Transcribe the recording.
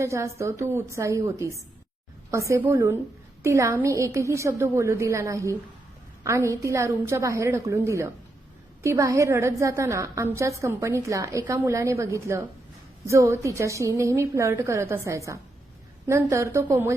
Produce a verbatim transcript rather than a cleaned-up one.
जास्त तू उत्साही होतीस. असे बोलून तिला मी एकही शब्द बोलू दिला नाही आणि तिला रूमच्या बाहेर ढकलून दिलं. ती बाहेर रडत जाताना आमच्याच कंपनीतला एका मुलाने बघितलं, जो तिच्याशी नेहमी फ्लर्ट करत असायचा. नंतर तो कोमल.